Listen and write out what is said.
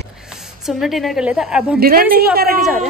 सो हमने डिनर कर लिया था, अब हम डिनर नहीं करने जा रहे हैं।